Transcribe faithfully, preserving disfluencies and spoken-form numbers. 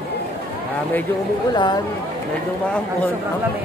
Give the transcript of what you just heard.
Ah, medyo umuulan, medyo umaambon. Sobrang lamig.